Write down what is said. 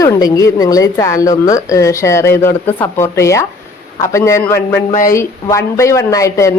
ഉണ്ടെങ്കിൽ നിങ്ങൾ ഈ ചാനലൊന്ന് ഷെയർ ചെയ്ത് കൊടുത്ത് സപ്പോർട്ട് ചെയ്യുക. അപ്പം ഞാൻ one by one ആയിട്ട് തന്നെ.